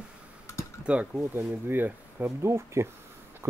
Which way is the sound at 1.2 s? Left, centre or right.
Right.